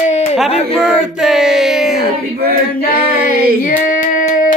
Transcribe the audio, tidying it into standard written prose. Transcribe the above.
Happy birthday! Happy birthday! Yay!